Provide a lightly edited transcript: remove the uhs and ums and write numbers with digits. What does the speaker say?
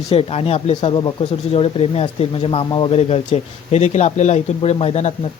शेठ आणि आपले सर्व बकासूरचे जेवढे प्रेमी असतील, म्हणजे मामा वगैरे घरचे, हे देखील आपल्याला इथून पुढे मैदानात.